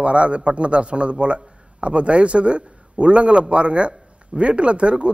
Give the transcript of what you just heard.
வராது, பட்டினத்தார் சொன்னது போல். அப்போ தயவுசெய்து உள்ளங்களை பாருங்கள். வீட்டில் தெருக்கு.